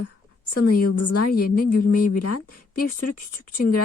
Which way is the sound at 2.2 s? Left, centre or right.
Left.